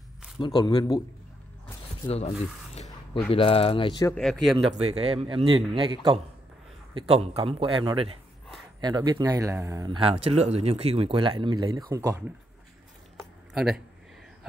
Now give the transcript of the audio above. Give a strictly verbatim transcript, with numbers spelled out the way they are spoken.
Vẫn còn nguyên bụi, chưa dọn gì. Bởi vì là ngày trước em khi em nhập về cái em em nhìn ngay cái cổng, cái cổng cắm của em nó đây này, em đã biết ngay là hàng chất lượng rồi, nhưng khi mình quay lại nó mình lấy nó không còn nữa. À đây.